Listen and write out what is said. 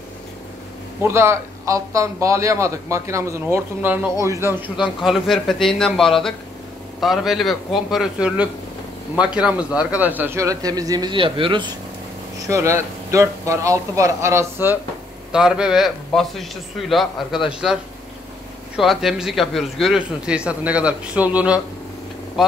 Burada alttan bağlayamadık makinamızın hortumlarını. O yüzden şuradan kalorifer peteğinden bağladık. Darbeli ve kompresörlü makinamızda arkadaşlar şöyle temizliğimizi yapıyoruz. Şöyle 4 bar 6 bar arası darbe ve basınçlı suyla arkadaşlar şu an temizlik yapıyoruz. Görüyorsunuz tesisatın ne kadar pis olduğunu.